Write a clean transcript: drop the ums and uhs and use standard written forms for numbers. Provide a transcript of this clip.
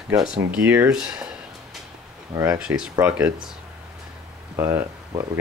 Got some gears, or actually sprockets, but what we're